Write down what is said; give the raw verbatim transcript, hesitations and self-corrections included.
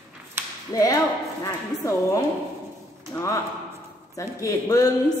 ແລ້ວໜ້າທີສອງເນາະ ສັງເກດເບິ່ງ.